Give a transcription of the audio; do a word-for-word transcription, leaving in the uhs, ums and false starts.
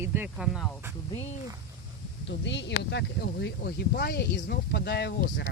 Іде канал туди, туди, і отак оги- огибає і знов впадає в озеро.